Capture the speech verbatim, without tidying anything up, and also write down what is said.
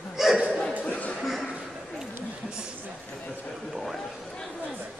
Yes. Good boy.